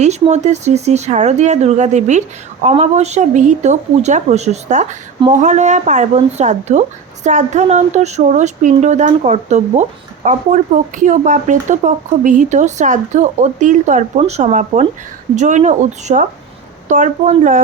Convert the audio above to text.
মধ্যে শ্রী শ্রী শারদীয়া দুর্গাদেবীর অমাবস্যা বিহিত পূজা প্রশস্তা, মহালয়া পার্বণ শ্রাদ্ধ, শ্রাদ্ধানন্তর ষোড়শ পিণ্ডদান কর্তব্য, অপর পক্ষীয় বা প্রেতপক্ষ বিহিত শ্রাদ্ধ ও তিল তর্পণ সমাপন, জৈন উৎসব, তর্পণ।